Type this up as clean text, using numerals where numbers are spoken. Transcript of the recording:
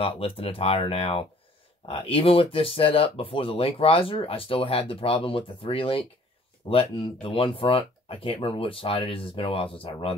Not lifting a tire now. Even with this setup before the LinkRiser, I still had the problem with the 3-link, letting the one front, I can't remember which side it is. It's been a while since I run.